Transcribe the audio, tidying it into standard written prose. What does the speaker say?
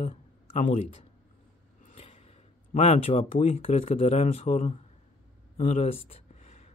A murit. Mai am ceva pui, cred că de Ramshorn. În rest,